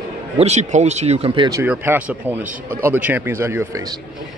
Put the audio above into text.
What does she pose to you compared to your past opponents, other champions that you have faced?